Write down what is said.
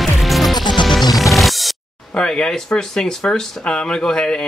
Alright guys, first things first, I'm going to go ahead